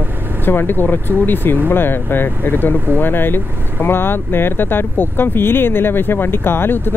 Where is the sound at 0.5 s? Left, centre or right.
Left.